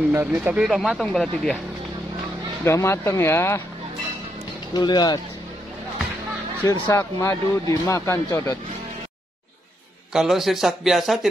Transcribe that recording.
Benar nih, tapi udah matang berarti dia. Udah matang ya. Tuh lihat. Sirsak madu dimakan codot. Kalau sirsak biasa.